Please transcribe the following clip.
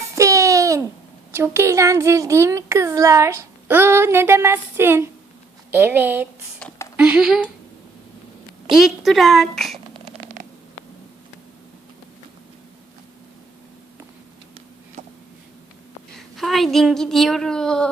Çok eğlenceli değil mi kızlar? Ne demezsin. Evet. İlk durak. Haydi gidiyoruz.